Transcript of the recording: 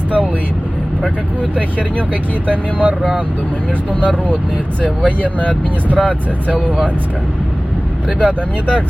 Столы, блин, про какую-то херню, какие-то меморандумы международные, це военная администрация, ця Луганська. Ребята, мне так.